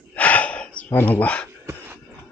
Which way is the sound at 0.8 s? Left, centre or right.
Left.